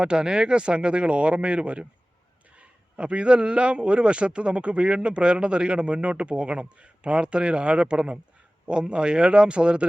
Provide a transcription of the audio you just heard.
മറ്റനേക സംഗതികൾ ഓർമ്മയിൽ വരും. അപ്പോൾ ഇതെല്ലാം ഒരു വശത്ത് നമുക്ക് വീണ്ടും പ്രേരണ തരികയാണ്, മുന്നോട്ട് പോകണം, പ്രാർത്ഥനയിൽ ആഴപ്പെടണം. ഏഴാം സദനത്തിൽ.